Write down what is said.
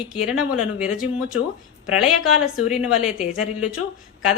కిరణములను విరజిమ్ముచు ప్రళయకాల సూర్యుని వలె తేజరిల్లుచు.